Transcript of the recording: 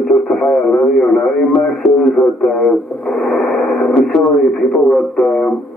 Justify it any or now, Max, is that there's so many people that.